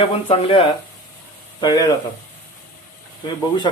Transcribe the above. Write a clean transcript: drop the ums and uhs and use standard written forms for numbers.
पण चांगल्या तळल्या जातात. तुम्ही बघू शकता.